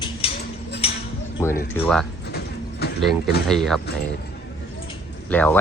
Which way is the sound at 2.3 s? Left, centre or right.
Left.